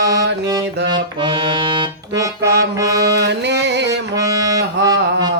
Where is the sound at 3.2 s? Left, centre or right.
Right.